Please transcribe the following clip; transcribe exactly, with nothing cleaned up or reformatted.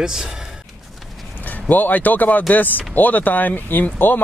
This. Well, I talk about this all the time in all my